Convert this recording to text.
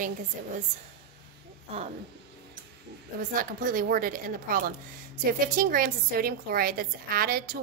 Because it was not completely worded in the problem. So you have 15 grams of sodium chloride that's added to